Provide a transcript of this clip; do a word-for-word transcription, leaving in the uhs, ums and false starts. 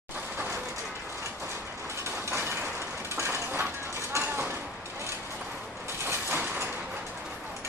(no speech)